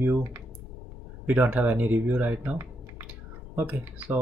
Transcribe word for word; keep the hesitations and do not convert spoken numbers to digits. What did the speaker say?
We don't have any review right now. Okay, so.